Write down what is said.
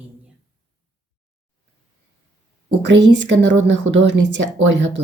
Українська народна художниця Ольга.